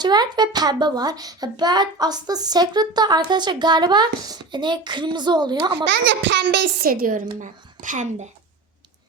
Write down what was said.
Lacivert ve pembe var. Ya ben aslında Secret'ta arkadaşlar galiba ne kırmızı oluyor ama Ben de pembe hissediyorum ben. Pembe.